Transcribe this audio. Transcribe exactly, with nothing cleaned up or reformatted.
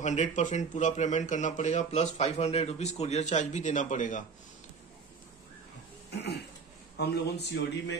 Hundred percent पूरा payment करना पड़ेगा, plus five hundred rupees courier charge भी देना पड़ेगा। हम लोगों सी ओ डी में।